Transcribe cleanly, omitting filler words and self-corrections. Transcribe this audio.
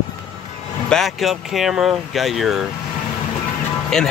Backup camera, got your